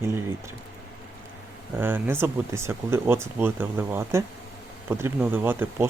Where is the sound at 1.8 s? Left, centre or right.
Centre.